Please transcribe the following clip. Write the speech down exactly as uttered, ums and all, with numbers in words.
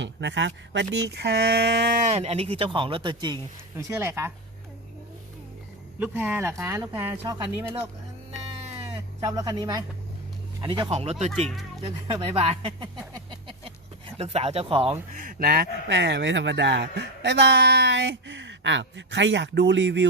นะครับสวัสดีค่ะ อันนี้คือเจ้าของรถตัวจริง หนูชื่ออะไรคะ ลูกแพรเหรอคะ ลูกแพรชอบคันนี้ไหมลูกน่าชอบรถคันนี้ไหม อันนี้เจ้าของรถตัวจริง bye bye ลูกสาวเจ้าของนะแม่ไม่ธรรมดา bye bye อ้าวใครอยากดูรีวิว